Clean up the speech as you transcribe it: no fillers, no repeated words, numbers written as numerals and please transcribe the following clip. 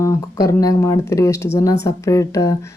ಕುಕ್ಕರ್ನ್ಯಾಗ ಮಾಡ್ತೀರಿ, ಎಷ್ಟು ಜನ ಸಪ್ರೇಟ್.